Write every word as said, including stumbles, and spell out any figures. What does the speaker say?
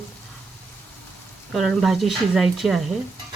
कारण भाजी शिजायची आहे.